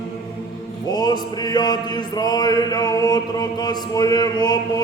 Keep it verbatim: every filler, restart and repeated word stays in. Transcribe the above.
Восприят Израиля, отрока своего.